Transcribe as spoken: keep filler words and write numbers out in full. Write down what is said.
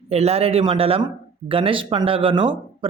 ఎల్లారెడ్డి మండలం గణేష్ పండుగను.